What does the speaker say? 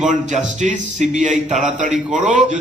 Want justice, CBI তাড়াতাড়ি করো।